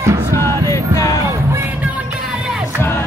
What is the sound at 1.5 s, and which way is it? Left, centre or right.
Music, right.